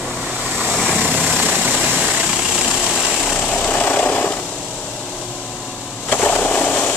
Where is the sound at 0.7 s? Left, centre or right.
Centre.